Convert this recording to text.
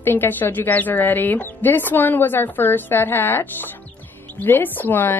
Think I showed you guys already. This one was our first that hatched. This one